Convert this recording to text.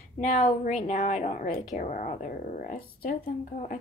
Now, right now, I don't really care where all the rest of them go. I